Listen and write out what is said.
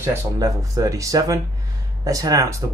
On level 37. Let's head out to the